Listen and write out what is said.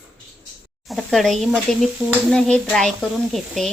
आता कढईमध्ये मी पूर्ण हे ड्राय करून घेते.